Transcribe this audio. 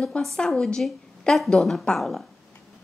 Com a saúde da Dona Paula.